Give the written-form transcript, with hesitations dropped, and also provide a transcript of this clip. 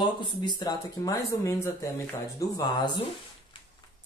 Coloco o substrato aqui mais ou menos até a metade do vaso.